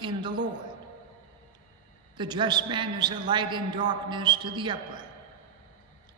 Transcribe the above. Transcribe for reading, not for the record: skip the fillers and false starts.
In the Lord. The just man is a light in darkness to the upright.